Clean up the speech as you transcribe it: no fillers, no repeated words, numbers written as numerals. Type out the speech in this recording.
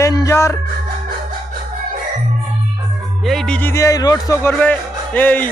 Ranger. এই DG দিয়ে road show করবে এই।